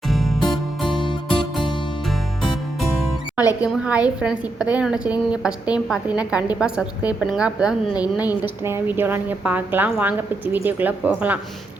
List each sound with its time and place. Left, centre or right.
0.1 s music: centre
0.9 s music: centre
1.5 s music: centre
3.6 s a woman's voice: centre